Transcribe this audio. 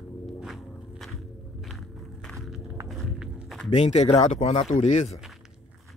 Bem integrado com a natureza.